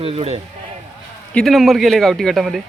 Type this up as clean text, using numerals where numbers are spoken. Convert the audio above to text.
किती नंबर गेले गावठी गटामध्ये?